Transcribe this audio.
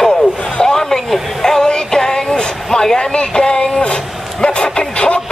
Arming LA gangs, Miami gangs, Mexican drug